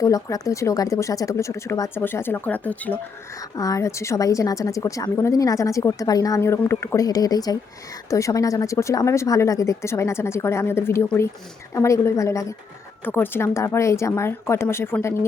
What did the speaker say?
লক্ষ্য রাখতে হচ্ছিলো, গাড়িতে বসে আছে এতগুলো ছোটো ছোটো বাচ্চা বসে আছে, লক্ষ্য রাখতে হচ্ছিলো। আর হচ্ছে সবাই যে নাচানাচি করছে, আমি কোনোদিনই নাচানাচি করতে পারি না, আমি ওরকম টুকটুক করে হেঁটে হেঁটেই যাই। তো সবাই নাচানাচি করছিলো, আমার বেশ ভালো লাগে দেখতে সবাই নাচানাচি করে, আমি ওদের ভিডিও করি, আমার এগুলোই ভালো লাগে। তো করছিলাম। তারপরে এই যে আমার কর্তামশাই ফোনটা নিয়ে।